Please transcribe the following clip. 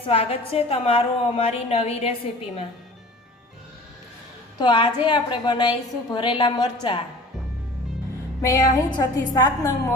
સ્વાગત છે તમારું અમારી નવી રેસીપીમાં. તો આજે આપણે બનાવીશું ભરેલા મરચાં. મેં અહીં 6થી 7 નંગ.